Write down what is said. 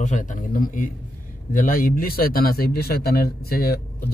শয়তান। কিন্তু যেলা ইবলিশ শয়তান আছে, ইবলিশ শয়তানের সে।